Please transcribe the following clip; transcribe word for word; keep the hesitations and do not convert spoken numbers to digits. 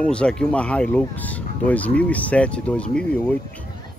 Temos aqui uma Hilux dois mil e sete, dois mil e oito.